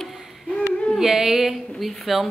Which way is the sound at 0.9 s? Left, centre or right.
Centre.